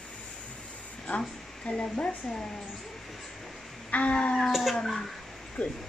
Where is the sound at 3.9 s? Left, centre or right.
Left.